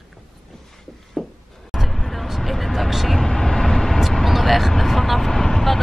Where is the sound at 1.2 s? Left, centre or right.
Centre.